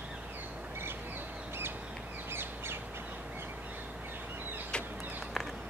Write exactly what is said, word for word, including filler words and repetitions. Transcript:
(no speech)